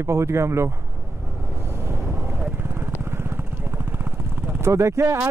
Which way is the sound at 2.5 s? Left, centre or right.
Right.